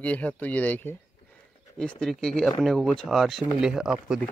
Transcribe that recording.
ये है तो ये देखिए इस तरीके की अपने को कुछ आरसी मिली है, आपको दिखा।